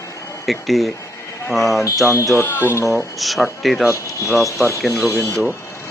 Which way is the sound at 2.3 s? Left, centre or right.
Left.